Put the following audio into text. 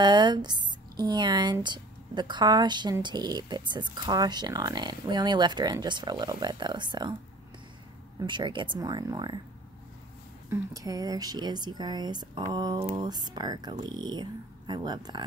Gloves and the caution tape. It says caution on it. We only left her in just for a little bit though, so I'm sure it gets more and more. Okay, there she is, you guys, all sparkly. I love that.